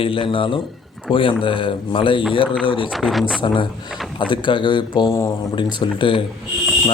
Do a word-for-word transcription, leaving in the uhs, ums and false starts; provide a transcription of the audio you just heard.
இல்லைனாலும் போய் அந்த மலை ஏறுறதே ஒரு எக்ஸ்பீரியன்ஸ் தானே, அதுக்காகவே போவோம் அப்படின்னு சொல்லிட்டு.